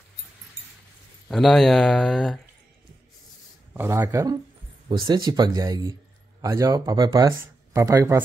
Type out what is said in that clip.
अनाया, और आकर उससे चिपक जाएगी। आ जाओ पापा के पास, पापा के पास।